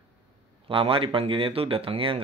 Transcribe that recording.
Lama dipanggilnya tuh datangnya.